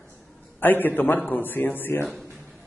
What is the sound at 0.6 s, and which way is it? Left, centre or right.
A man's voice, left.